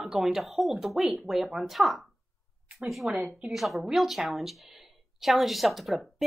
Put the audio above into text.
Going to hold the weight way up on top. If you want to give yourself a real challenge, challenge yourself to put a